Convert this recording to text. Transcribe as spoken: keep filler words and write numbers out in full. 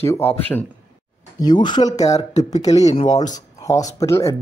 Option. Usual care typically involves hospital.